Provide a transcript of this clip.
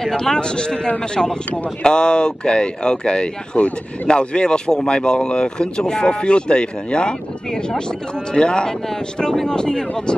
En het laatste stuk hebben we met z'n allen gezwommen. Oké, goed. Nou, het weer was volgens mij wel gunstig of viel het tegen? Ja? Het weer is hartstikke goed. Ja. En stroming was niet, want